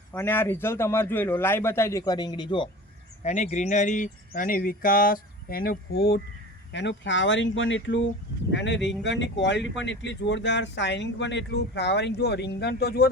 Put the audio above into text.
અને આ રિઝલ્ટ તમારે જોઈ લો, લાઈવ બતાવી દો એકવાર રીંગણી. જો એની ગ્રીનરી, એની વિકાસ, એનું ફૂટ, એનું ફ્લાવરિંગ પણ એટલું, એની રીંગણની ક્વોલિટી પણ એટલી જોરદાર, શાઇનિંગ પણ એટલું, ફ્લાવરિંગ જો, રીંગણ તો જુઓ.